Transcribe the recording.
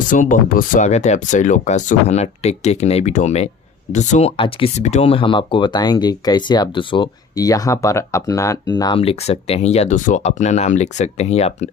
दोस्तों बहुत बहुत स्वागत है आप सभी लोग का सुहाना टेक के एक नई वीडियो में। दोस्तों आज की इस वीडियो में हम आपको बताएंगे कैसे आप दोस्तों यहाँ पर अपना नाम लिख सकते हैं या दोस्तों अपना नाम लिख सकते हैं या।